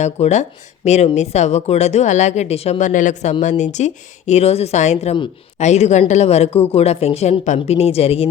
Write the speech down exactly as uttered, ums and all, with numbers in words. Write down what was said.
కూడా మీరు మిస్ అవ్వకూడదు. అలాగే డిసెంబర్ నెలకు సంబంధించి ఈరోజు సాయంత్రం ఐదు గంటల వరకు కూడా పెన్షన్ పంపిణీ జరిగింది.